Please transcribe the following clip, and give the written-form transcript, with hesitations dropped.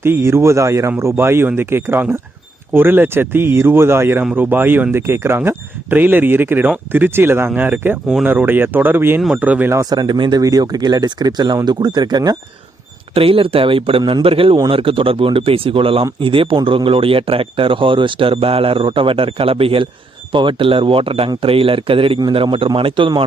20,000 ரூபாய் வந்து கேட்குறாங்க. 1,20,000 ரூபாய் வந்து கேட்குறாங்க. ட்ரெய்லர் இருக்கிற இடம் திருச்சியில் தாங்க இருக்குது. ஓனருடைய தொடர்பு எண் மற்றும் விலாசம் ரெண்டுமே இந்த வீடியோக்கு கீழே டிஸ்கிரிப்ஷனில் வந்து கொடுத்துருக்கேங்க. ட்ரெய்லர் தேவைப்படும் நண்பர்கள் ஓனருக்கு தொடர்பு கொண்டு பேசிக்கொள்ளலாம். இதே போன்று உங்களுடைய tractor, harvester, baler, rotavator, கலப்பைகள், power tiller, water tank, trailer, கதிரடி மிந்திரம் மற்றும் அனைத்து விதமான